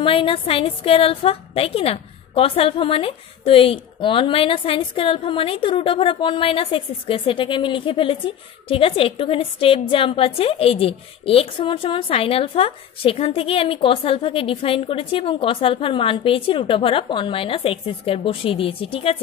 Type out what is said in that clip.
Minus sine square alpha, তাই কি না? কস আলফা মানে তো এই one minus sine square alpha মানেই তো root over of one minus x square, সেটাকে আমি লিখে ফেলেছি, ঠিক আছে? একটুখানি স্টেপ জাম্প আছে। এই যে এক্স সমান সমান সাইন আলফা, সেখান থেকেই আমি কস আলফাকে ডিফাইন করেছি এবং কস আলফার মান পেয়েছি root over of one minus x square বসিয়ে দিয়েছি, ঠিক আছে?